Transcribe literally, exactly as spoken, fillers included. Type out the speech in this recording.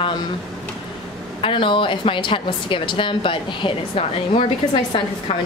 Um, I don't know if my intent was to give it to them, but it is not anymore because my son has come and